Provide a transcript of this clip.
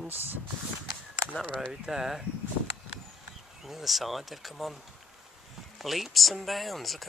And that road there, on the other side, they've come on leaps and bounds. Look at